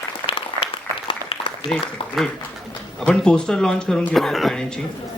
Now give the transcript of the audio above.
Great sir, great. आपण poster launch करून घेऊयात गाण्याची.